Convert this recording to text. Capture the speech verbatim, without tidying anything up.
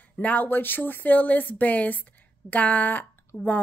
Not what you feel is best. God wants.